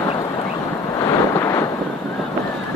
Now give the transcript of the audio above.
(no speech)